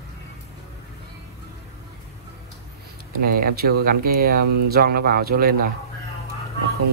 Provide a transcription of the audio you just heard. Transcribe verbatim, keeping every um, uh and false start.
Cái này em chưa có gắn cái gioăng nó vào cho nên là nó không.